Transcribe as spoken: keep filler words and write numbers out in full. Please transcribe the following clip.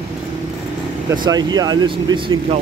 Das sei hier alles ein bisschen chaotisch.